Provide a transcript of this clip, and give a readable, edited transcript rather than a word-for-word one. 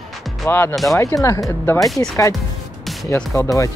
Ладно, давайте искать. Я сказал, давайте.